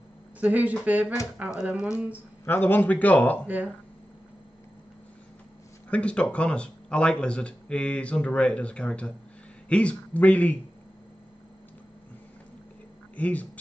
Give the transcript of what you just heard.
So who's your favourite out of them ones? Out of the ones we got, Yeah. I think it's Doc Connors. I like Lizard. He's underrated as a character. He's